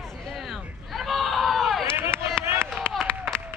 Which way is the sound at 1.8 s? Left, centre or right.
Left.